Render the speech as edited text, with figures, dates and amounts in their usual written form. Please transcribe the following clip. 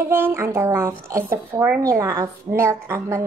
Given on the left is the formula of milk of